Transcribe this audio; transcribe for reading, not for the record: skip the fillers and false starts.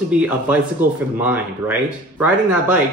To be a bicycle for the mind, right? Riding that bike